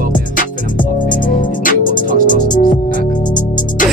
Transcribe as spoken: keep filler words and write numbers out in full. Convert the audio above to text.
Huffing and puffing. His new got touched last.